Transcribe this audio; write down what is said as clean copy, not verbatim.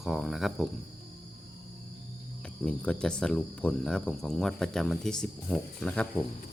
ครองนะครับผม แอดมินก็จะสรุปผลนะครับผมของงวดประจำวันที่ 16 นะครับผม